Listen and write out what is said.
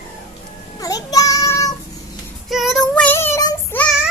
Let go through the wind and.